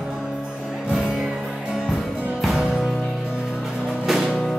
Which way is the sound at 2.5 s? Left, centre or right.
Centre.